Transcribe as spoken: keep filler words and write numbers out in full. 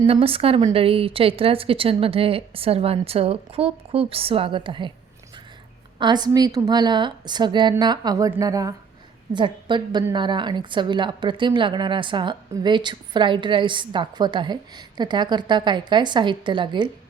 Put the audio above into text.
नमस्कार मंडळी, चैत्राज किचनमध्ये सर्वांचं खूप खूप स्वागत आहे. आज मी तुम्हाला सगळ्यांना आवडणारा, झटपट बनणारा आणि चवीला अप्रतिम लागणारा असा veg fried rice दाखवत आहे. तर त्याकरता काय काय साहित्य लागेल?